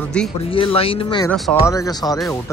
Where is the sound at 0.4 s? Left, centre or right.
Centre.